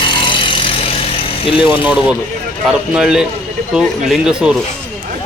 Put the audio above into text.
ಇಲ್ಲಿ ಒಂದು ನೋಡ್ಬೋದು, ಹರಪನಹಳ್ಳಿ ಟು ಲಿಂಗಸೂರು.